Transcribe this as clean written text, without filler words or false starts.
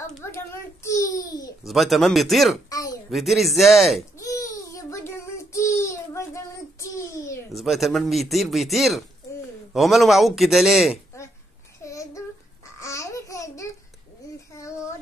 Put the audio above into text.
سبايدر مان بيطير. سبايدر مان بيطير؟ أيوه. بيطير إزاي؟ سبايدر مان بيطير، سبايدر مان بيطير. سبايدر مان بيطير بيطير. هو ماله معوج كده ليه؟ عليك.